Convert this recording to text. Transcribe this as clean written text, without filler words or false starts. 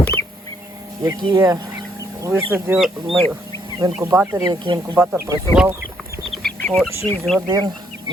Які висадили ми в інкубаторі, який інкубатор працював по 6 годин.